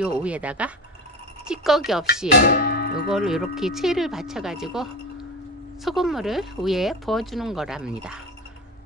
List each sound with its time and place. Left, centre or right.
0.0 s speech: centre
2.4 s music: left
3.1 s speech: centre